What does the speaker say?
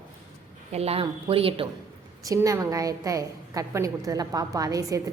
எல்லாம் பொரியட்டும். சின்ன வெங்காயத்தை கட் பண்ணி கொடுத்ததில் பாப்பா அதையும் சேர்த்து.